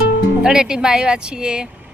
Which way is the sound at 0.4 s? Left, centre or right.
Centre.